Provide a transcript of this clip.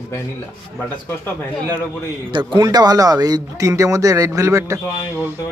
Vanilla বাটারস্কচটা ভ্যানিলার ওপরেই। তা কোনটা ভালো হবে এই তিনটের মধ্যে? রেড ভেলভেটটা? তো আমি বলতে।